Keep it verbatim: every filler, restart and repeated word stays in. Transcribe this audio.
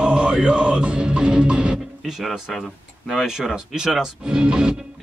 Еще раз сразу. Давай еще раз. Еще раз.